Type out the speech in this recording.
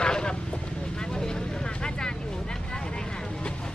มาพระอาจารย์อยู่ด้านข้างก็ได้ค่ะ